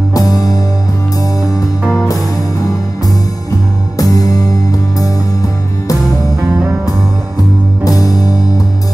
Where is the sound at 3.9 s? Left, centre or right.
Left.